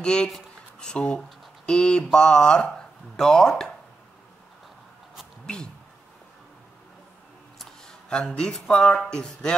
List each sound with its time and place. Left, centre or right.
0.0 s speech: centre
8.1 s speech: centre